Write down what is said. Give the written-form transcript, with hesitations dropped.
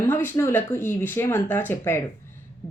బ్రహ్మ విష్ణువులకు ఈ విషయమంతా చెప్పాడు.